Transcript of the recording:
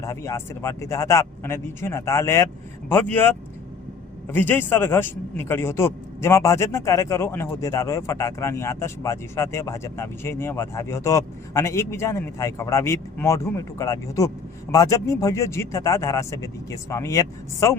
ચઢાવી આશીર્વાદ લીધા હતા અને ડીજેના તાલે ભવ્ય વિજય સરઘસ નીકળ્યું હતું, જેમાં ભાજપના કાર્યકરો અને હોદ્દેદારોએ ફટાકડાની આતશબાજી સાથે ભાજપના વિજયને વધાવ્યો હતો અને એકબીજાને મીઠાઈ ખવડાવી મોઢું મીઠું કરાવ્યું હતું. ભાજપની ભવ્ય જીત થતા ધારાસભ્ય ડીકે સ્વામીએ સૌ